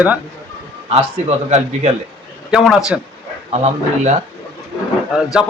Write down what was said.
না? আসছি গতকাল বিকালে। কেমন আছেন? আলহামদুলিল্লাহ। জাপান।